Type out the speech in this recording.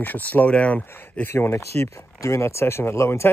You should slow down if you want to keep doing that session at low intensity.